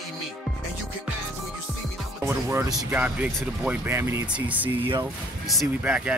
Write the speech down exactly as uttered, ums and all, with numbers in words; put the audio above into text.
Me. And you can ask when you see me. What the world is your guy Big to the boy Bammy and T C E O. You see we back at